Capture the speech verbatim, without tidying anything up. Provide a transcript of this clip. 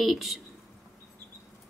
Beach.